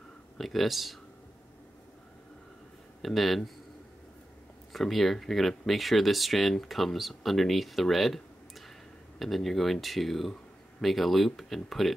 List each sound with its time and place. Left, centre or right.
0.4 s speech: centre
3.0 s speech: centre
4.7 s speech: centre